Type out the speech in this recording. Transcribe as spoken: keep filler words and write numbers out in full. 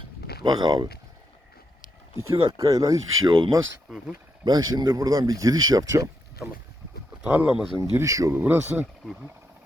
Bak abi. İki dakikayla hiçbir şey olmaz. Hı hı. Ben şimdi buradan bir giriş yapacağım. Tamam. Tarlamızın giriş yolu burası. Hı hı.